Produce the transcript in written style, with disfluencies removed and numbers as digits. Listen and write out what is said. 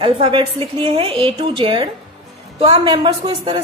Alphabets लिख लिए हैं A to Z। तो आप मेंबर्स को इस तरह।